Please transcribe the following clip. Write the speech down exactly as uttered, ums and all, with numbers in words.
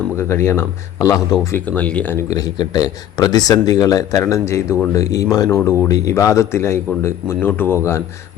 നമുക്ക് കഴിയണം. അള്ളാഹു തൗഫീഖ് നൽകി അനുഗ്രഹിക്കട്ടെ. പ്രതിസന്ധികളെ തരണം ചെയ്തുകൊണ്ട് ഈമാനോടുകൂടി ഇബാദത്തിലായിക്കൊണ്ട് മുന്നോട്ട് പോകാൻ.